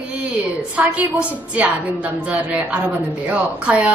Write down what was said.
사귀고 싶지 않은 남자를 알아봤는데요. 과연